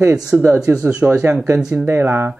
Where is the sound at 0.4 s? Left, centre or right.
Right.